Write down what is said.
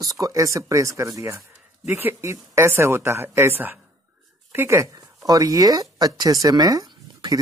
उसको ऐसे प्रेस कर दिया। देखिए ऐसे होता है, ऐसा, ठीक है। और ये अच्छे से मैं फिर